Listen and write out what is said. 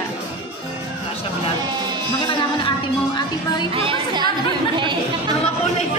Sa vlog. Makita na ako ng ate mo. Ate Mari. Ayan, Saturday. Makulay.